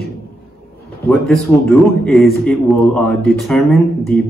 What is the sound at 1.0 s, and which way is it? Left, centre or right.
Speech, centre.